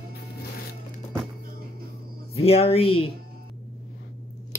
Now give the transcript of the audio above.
VRE.